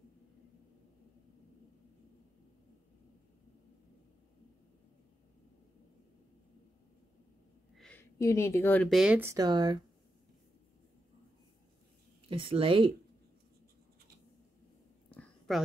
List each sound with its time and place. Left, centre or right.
7.7 s speech: centre
9.0 s speech: centre
12.3 s speech: right
15.1 s a sound: centre